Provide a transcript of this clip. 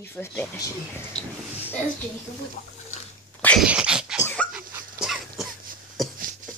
For Spanish. That's Jacob.